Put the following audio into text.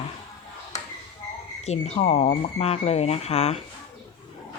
กลิ่นหอมมากๆเลยนะคะ